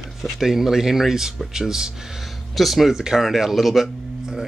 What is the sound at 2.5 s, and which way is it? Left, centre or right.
Speech, centre.